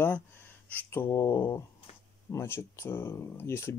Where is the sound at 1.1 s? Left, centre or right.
Left.